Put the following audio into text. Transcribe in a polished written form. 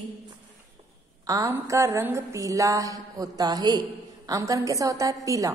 आम का रंग पीला होता है। आम का रंग कैसा होता है? पीला।